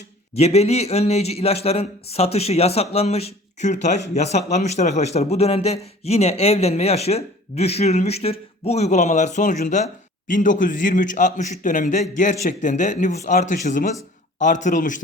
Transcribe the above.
Gebeliği önleyici ilaçların satışı yasaklanmış, kürtaj yasaklanmıştır arkadaşlar. Bu dönemde yine evlenme yaşı düşürülmüştür. Bu uygulamalar sonucunda 1923-63 döneminde gerçekten de nüfus artış hızımız artırılmıştır.